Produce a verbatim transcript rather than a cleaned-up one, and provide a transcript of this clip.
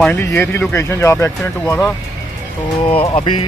Finally ये थी location जहाँ पे एक्सीडेंट हुआ था। तो अभी।